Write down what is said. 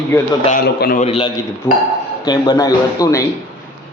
ગયો તો આ લોકોને વળી લાગી હતી ભૂખ, કંઈ બનાવ્યું હતું નહીં.